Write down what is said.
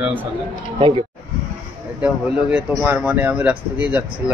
Thank you. এটা হলো গিয়ে তোমার মানে আমি রাস্তা দিয়ে যাচ্ছিলাম।